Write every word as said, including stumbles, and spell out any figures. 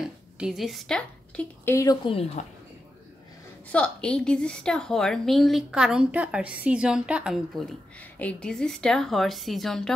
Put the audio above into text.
ডিজিজটা ঠিক এইরকমই হয়। সো এই ডিজিজটা হওয়ার মেইনলি কারণটা আর সিজনটা আমি বলি। এই ডিজিজটা হওয়ার সিজনটা।